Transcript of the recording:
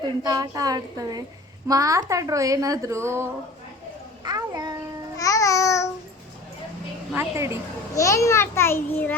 ಆಟ ಆಡ್ತವೆ. ಮಾತಾಡ್ರೋ ಏನಾದರೂ. ಹಲೋ. ಮಾತಾಡಿ. ಏನ್ ಮಾಡ್ತಾ ಇದ್ದೀರಾ?